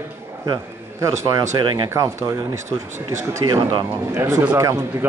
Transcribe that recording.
Ja, das war ja ein sehr enger Kampf, da war ja nicht zu diskutieren dann. War ein super Kampf. Und die